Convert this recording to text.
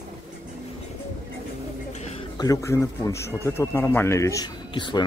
Клюквенный пунш. Вот это вот нормальная вещь. Кислая.